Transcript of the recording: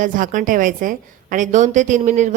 झाकण ठेवायचं आहे आणि 2 ते 3 मिनिट.